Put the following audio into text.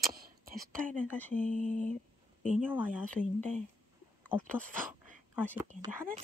제 스타일은 사실 미녀와 야수인데 없었어. 아쉽게. 근데 하늘.